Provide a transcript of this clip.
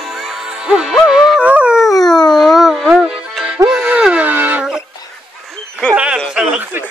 Kurczę.